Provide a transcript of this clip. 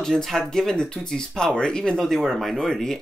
Belgians had given the Tutsis power, even though they were a minority,